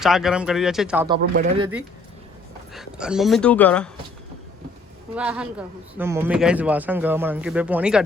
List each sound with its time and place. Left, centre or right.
0.0 s speech: centre
1.0 s speech: centre
2.7 s speech: centre
5.1 s speech: centre